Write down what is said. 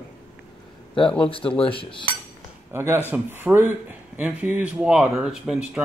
That looks delicious. I got some fruit infused water. It's been strained.